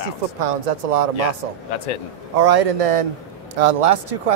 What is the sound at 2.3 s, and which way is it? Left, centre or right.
Speech, right.